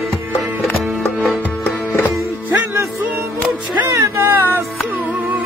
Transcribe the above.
Kele su učenas.